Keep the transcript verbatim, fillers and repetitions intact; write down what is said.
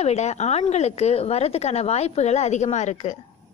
விட ஆண்களுக்கு வரதுக்கான வாய்ப்புகள் அதிகமாக இருக்குது.